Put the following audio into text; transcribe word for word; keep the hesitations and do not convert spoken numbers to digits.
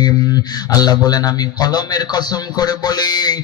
আল্লাহ বলেন, আমি কলমের কসম করে বলি।